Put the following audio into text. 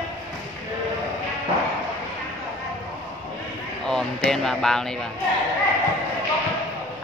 អូមែនទែនបាទបាល់នេះបាទ។